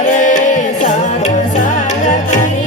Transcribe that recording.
સતસંગ.